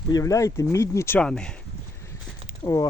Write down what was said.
Уявляєте, мідні чани. О.